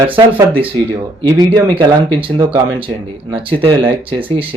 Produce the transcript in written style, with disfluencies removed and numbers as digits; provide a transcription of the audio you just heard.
That's all for this video. ఈ video మీకు ఎలా అనిపించిందో కామెంట్ చేయండి. నచ్చితే లైక్ చేసి.